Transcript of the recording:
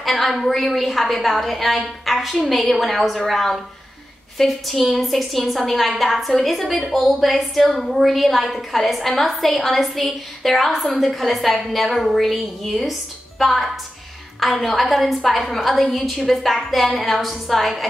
And I'm really, really happy about it. And I actually made it when I was around 15, 16, something like that. So it is a bit old, but I still really like the colors. I must say, honestly, there are some of the colors that I've never really used, but I don't know, I got inspired from other YouTubers back then, and I was just like, I